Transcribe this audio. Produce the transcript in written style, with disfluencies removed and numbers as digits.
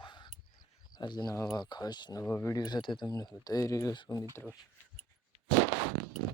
આજના આવા ખાસ નવા વિડીયો સાથે તમને બતાવી રહ્યો છું મિત્રો.